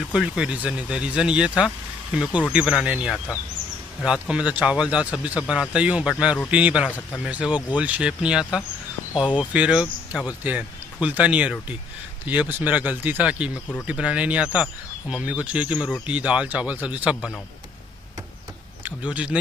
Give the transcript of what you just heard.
बिल्कुल भी कोई रीज़न नहीं था। रीज़न ये था कि मेरे को रोटी बनाने नहीं आता। रात को मैं तो चावल दाल सब्जी सब बनाता ही हूँ, बट मैं रोटी नहीं बना सकता, मेरे से वो गोल शेप नहीं आता और वो फिर क्या बोलते हैं फूलता नहीं है रोटी। तो ये बस मेरा गलती था कि मेरे को रोटी बनाने नहीं आता और मम्मी को चाहिए कि मैं रोटी दाल चावल सब्जी सब बनाऊँ। अब जो चीज़ नहीं।